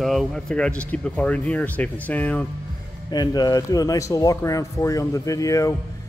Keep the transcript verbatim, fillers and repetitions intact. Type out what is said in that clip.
So I figured I'd just keep the car in here safe and sound and uh, do a nice little walk around for you on the video.